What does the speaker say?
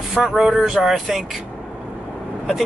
Front rotors are, I think